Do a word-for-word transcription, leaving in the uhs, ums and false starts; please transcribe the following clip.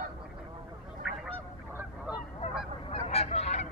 (no speech)